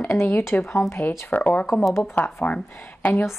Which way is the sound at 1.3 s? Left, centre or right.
Left.